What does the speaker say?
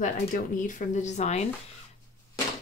That I don't need from the design.